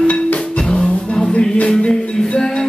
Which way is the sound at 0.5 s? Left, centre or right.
Left.